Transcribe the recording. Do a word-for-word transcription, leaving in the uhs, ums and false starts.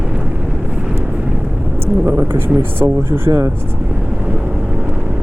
No tam jakaś miejscowość już jest.